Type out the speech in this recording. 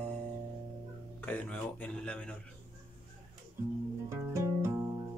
Cae de nuevo en la menor.